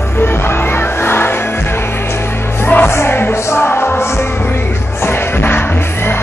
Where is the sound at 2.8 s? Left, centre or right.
Left.